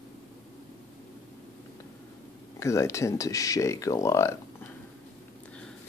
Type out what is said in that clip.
Because I tend to shake a lot.